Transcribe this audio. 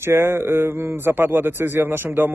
Zapadła decyzja w naszym domu.